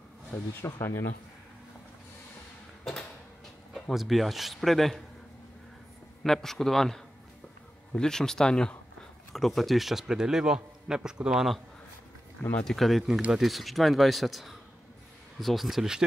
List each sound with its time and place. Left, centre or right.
0.7 s speech: left
2.8 s a sound: centre
3.9 s speech: centre
6.2 s a man's voice: centre
12.6 s speech: centre